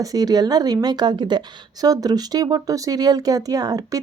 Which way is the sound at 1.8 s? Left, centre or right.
Right.